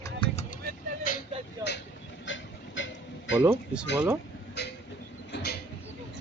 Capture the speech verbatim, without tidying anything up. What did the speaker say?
বলো, কিছু বলো।